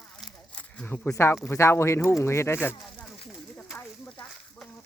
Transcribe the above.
ผู้สาว ผู้สาวบ่เห็นหุ่งเฮ็ดได้ซั่น